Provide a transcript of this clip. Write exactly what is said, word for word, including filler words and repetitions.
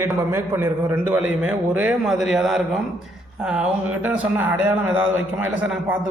நம்ம மேக் பண்ணியிருக்கோம். ரெண்டு வலையுமே ஒரே மாதிரியாக தான் இருக்கும். அவங்கக்கிட்ட சொன்ன அடையாளம் ஏதாவது வைக்குமா? இல்லை சார், நாங்கள் பார்த்து.